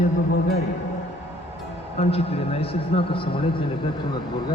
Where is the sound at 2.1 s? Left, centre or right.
Left.